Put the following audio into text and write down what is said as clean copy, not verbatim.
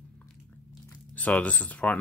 So this is part